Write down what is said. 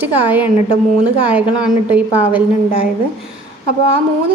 കായാണ് കേട്ടോ, 3 കായകളാണ് കേട്ടോ ഈ പാവലിനുണ്ടായത്. അപ്പോൾ ആ 3